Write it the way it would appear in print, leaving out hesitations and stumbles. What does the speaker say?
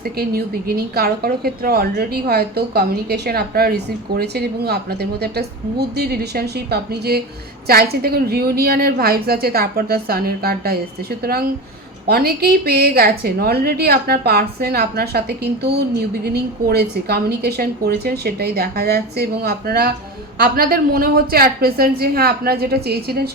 থেকে new beginning. কারো কারো ক্ষেত্রে অলরেডি হয়তো কমিউনিকেশন আপনারা রিসিভ করেছেন এবং আপনাদের মধ্যে একটা স্মুথলি রিলেশনশিপ আপনি যে চাইছেন, দেখুন রিউনিয়নের ভাইবস আছে, তারপর দ্য সানের কার্ডটা এসছে। সুতরাং অনেকেই পেয়ে গেছেন অলরেডি, আপনার পার্সন আপনার সাথে কিন্তু নিউ বিগিনিং করেছে, কমিউনিকেশন করেছেন, সেটাই দেখা যাচ্ছে। এবং আপনাদের মনে হচ্ছে অ্যাট প্রেজেন্ট যে হ্যাঁ, আপনারা যেটা চেয়েছিলেন।